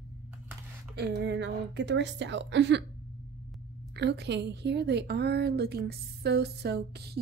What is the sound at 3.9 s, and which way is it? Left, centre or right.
A woman's voice, right.